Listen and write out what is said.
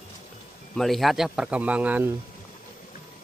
Melihat ya perkembangan.